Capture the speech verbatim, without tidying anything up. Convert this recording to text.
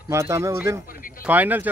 माता में उस दिन फाइनल।